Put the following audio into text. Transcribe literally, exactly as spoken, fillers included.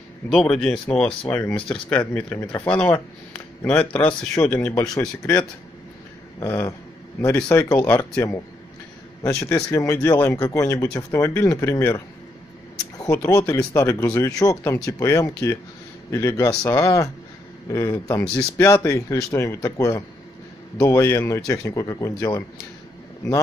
Добрый день, снова с вами мастерская Дмитрия Митрофанова. И на этот раз еще один небольшой секрет э, на Recycle Art тему. Значит, если мы делаем какой-нибудь автомобиль, например, Hot Rod или старый грузовичок, там типа М-ки или ГАЗ АА, э, там ЗИС пять или что-нибудь такое, довоенную технику какую-нибудь делаем.